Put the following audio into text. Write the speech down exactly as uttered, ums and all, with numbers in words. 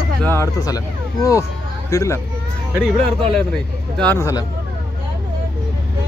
ഇതാ അടുത്ത സ്ഥലം. ഓ കിടില. എടി ഇവിടെ നിർത്താനുള്ളായിരുന്നേ. ഇതാണ് സ്ഥലം.